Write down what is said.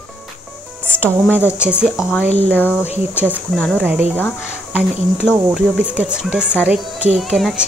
Stove మీద వచ్చేసి oil heat చేసుకున్నాను రెడీగా. అండ్ ఇంట్లో ఓరియో బిస్కెట్స్ ఉంటే సరే కేక్ అయినా.